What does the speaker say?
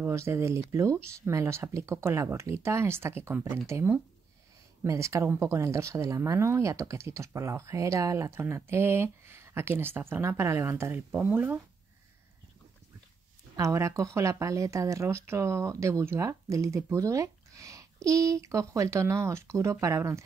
De Deliplus, me los aplico con la borlita, esta que compré en Temu. Me descargo un poco en el dorso de la mano y a toquecitos por la ojera, la zona T, aquí en esta zona para levantar el pómulo. Ahora cojo la paleta de rostro de Bourjois, de Lit de Poudre, y cojo el tono oscuro para broncear.